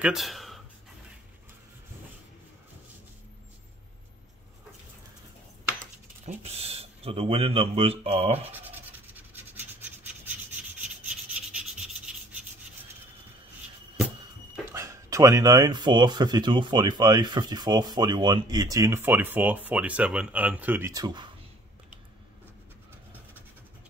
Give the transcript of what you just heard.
It. Oops. So the winning numbers are 29, 4, 52, 45, 54, 41, 18, 44, 47, and 32.